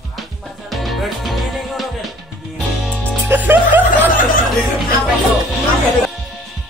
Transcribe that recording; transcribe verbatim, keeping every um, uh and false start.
Berarti ngene ngono kan.